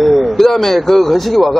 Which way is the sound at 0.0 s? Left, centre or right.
Centre.